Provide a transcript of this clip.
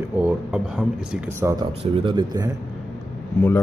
और अब हम इसी के साथ आपसे विदा लेते हैं।